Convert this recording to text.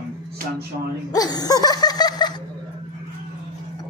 Sun shining.